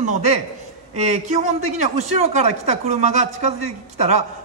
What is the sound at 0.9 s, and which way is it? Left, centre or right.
A man's voice, right.